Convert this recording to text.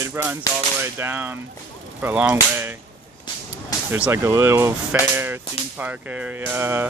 It runs all the way down for a long way. There's like a little fair theme park area.